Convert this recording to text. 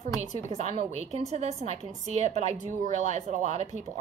For me too, because I'm awakened to this and I can see it, but I do realize that a lot of people